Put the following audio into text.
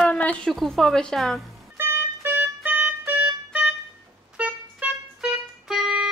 من شکوفا بشم.